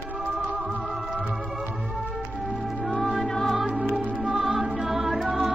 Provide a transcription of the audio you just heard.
Tanah tumpah darah.